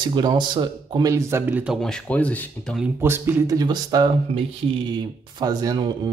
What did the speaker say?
Segurança, como ele desabilita algumas coisas, então ele impossibilita de você estar meio que fazendo